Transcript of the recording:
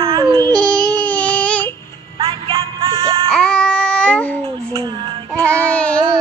Panjangkan. Umur.